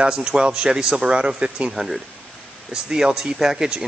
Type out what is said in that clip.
2012 Chevy Silverado 1500. This is the LT package.